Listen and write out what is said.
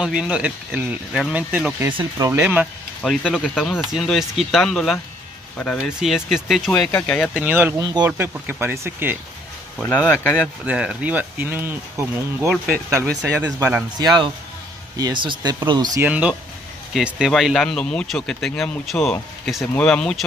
Viendo realmente lo que es el problema. Ahorita lo que estamos haciendo es quitándola para ver si es que esté chueca, que haya tenido algún golpe, porque parece que por el lado de acá de arriba tiene como un golpe, tal vez se haya desbalanceado y eso esté produciendo que esté bailando mucho, que tenga mucho, que se mueva mucho.